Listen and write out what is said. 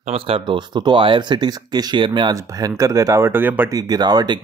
नमस्कार दोस्तों, तो IRCTC के शेयर में आज भयंकर गिरावट हुई है, बट ये गिरावट एक